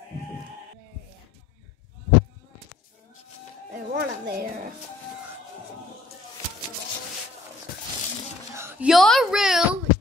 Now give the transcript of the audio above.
I want it there. Your room.